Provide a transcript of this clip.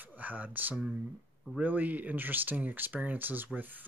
Had some really interesting experiences with